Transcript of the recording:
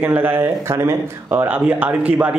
लगाया है खाने में। और अभी आरिफ की बारी।